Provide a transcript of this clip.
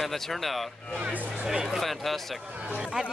And the turnout, fantastic. Have